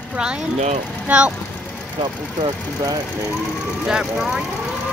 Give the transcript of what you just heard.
Brian? No. No. Couple trucks back, maybe. Is that Brian?